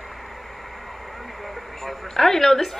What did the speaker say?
I already know this.